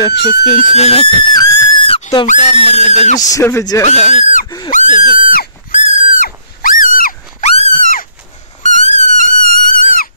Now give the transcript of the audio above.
Przez 5 minut to w domu nie będziesz się wydzierał.